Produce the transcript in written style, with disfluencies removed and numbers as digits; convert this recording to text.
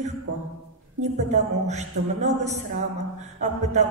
Легко. Не потому, что много срама, а потому,